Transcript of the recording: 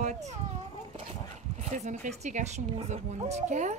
Ist ja so ein richtiger Schmusehund, gell?